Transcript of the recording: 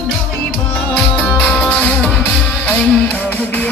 Đôi bờ anh ở.